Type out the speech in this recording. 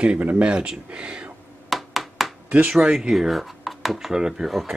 Can't even imagine. This right here, oops, right up here, okay.